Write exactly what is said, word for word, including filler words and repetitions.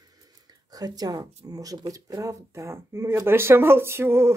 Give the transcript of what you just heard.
Хотя, может быть, правда. Ну, я дальше молчу.